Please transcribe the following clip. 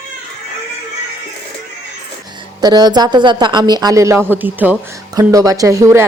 तर जाता जाता आम्ही आलेलो आहोत इथं खंडोबाच्या हिवऱ्या.